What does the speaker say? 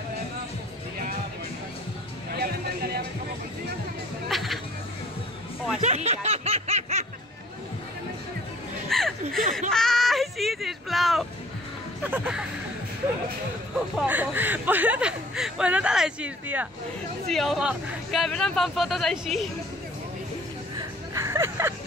O així, així. Ai, sí, sisplau. Posa-te-la així, tia. Sí, home, que a més em fan fotos així.